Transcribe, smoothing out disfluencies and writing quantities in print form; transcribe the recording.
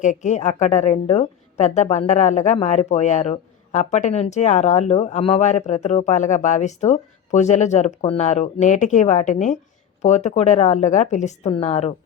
ఎక్కి అక్కడ రెండు పెద్ద బండరాళ్లుగా మారిపోయారు. అప్పటి నుంచి ఆ రాళ్ళు అమ్మవారి ప్రతిరూపాలుగా భావిస్తూ పూజలు జరుపుకున్నారు. నేటికి వాటిని పోతుకుడి రాళ్లుగా పిలుస్తున్నారు.